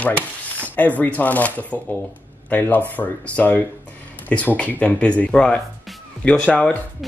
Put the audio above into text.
Grapes. Every time after football, they love fruit, so this will keep them busy. Right, you're showered?